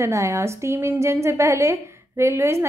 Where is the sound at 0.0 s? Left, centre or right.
Right.